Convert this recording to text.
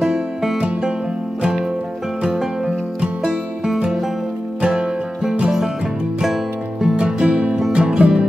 (no speech)